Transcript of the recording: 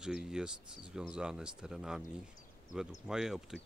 Jest związany z terenami, według mojej optyki.